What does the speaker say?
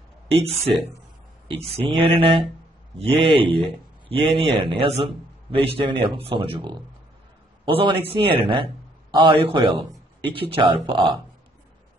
X'i x'in yerine, y'yi y'nin yerine yazın ve işlemini yapıp sonucu bulun. O zaman x'in yerine a'yı koyalım. 2 çarpı a.